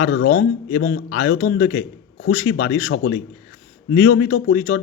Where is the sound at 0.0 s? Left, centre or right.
Left.